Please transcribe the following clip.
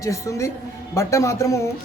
చేస్తుంది. బట్ట మాత్రము.